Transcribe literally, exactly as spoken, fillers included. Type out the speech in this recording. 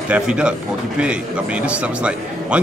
Daffy Duck, Porky Pig. I mean, this stuff is like one.